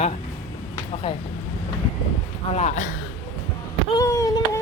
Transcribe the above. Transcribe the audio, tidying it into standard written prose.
โอเค เอาล่ะ